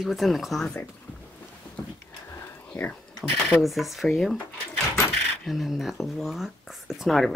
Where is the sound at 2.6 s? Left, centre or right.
Left.